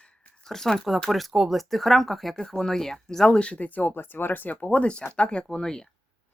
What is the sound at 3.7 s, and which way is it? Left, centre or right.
Speech, left.